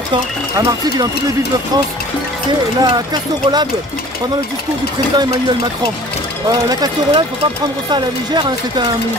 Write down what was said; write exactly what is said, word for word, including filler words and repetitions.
À Martigues et dans toutes les villes de France, c'est la casserolade pendant le discours du président Emmanuel Macron. Euh, la casserolade, il ne faut pas prendre ça à la légère, hein, c'est un,